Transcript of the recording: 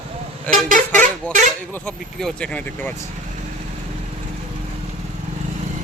এই যে সারের বস্তা, এগুলো সব বিক্রি হচ্ছে এখানে দেখতে পাচ্ছি।